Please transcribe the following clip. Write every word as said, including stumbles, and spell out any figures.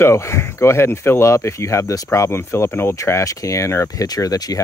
So go ahead and fill up if you have this problem. Fill up an old trash can or a pitcher that you have.